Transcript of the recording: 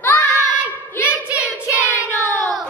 My YouTube channel!